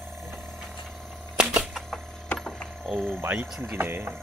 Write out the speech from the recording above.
어우, 많이 튕기네.